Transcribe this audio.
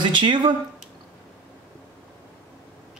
Positiva.